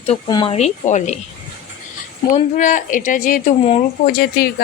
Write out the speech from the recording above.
কুমারী বলে। বন্ধুরা, এটা যেহেতু মরু প্রজাতির।